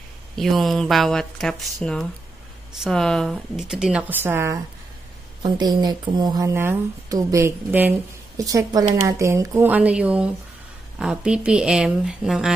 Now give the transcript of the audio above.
Yung bawat cups, no? So, dito din ako sa container kumuha ng tubig. Then, i-check pala natin kung ano yung ppm ng